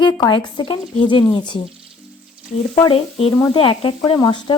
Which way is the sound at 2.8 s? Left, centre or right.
Left.